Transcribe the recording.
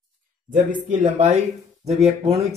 जब इसकी लंबाई, जब यह पूर्ण